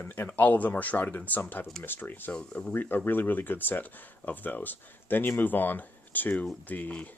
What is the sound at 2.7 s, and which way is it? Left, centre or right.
Speech, left.